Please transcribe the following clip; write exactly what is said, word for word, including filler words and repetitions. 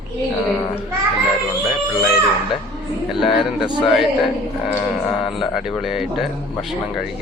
ആ, എല്ലാവരും ഉണ്ട്, പിള്ളേരും ഉണ്ട്. എല്ലാവരും രസമായിട്ട് ആ, നല്ല അടിപൊളിയായിട്ട് ഭക്ഷണം കഴിക്കും.